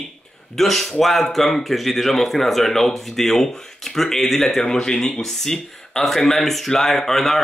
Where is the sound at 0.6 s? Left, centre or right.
Centre.